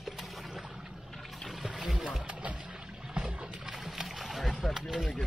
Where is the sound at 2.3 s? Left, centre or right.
Centre.